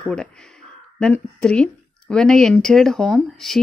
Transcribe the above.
കൂടെ. Then 3, when I entered home she